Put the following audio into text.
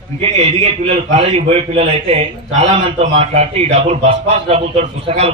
ముఖ్యంగా ఎదిగే పిల్లలు, కాలేజీకి పోయే పిల్లలు అయితే చాలా మందితో మాట్లాడితే ఈ డబ్బులు బస్ పాస్ డబ్బులతో పుస్తకాలు.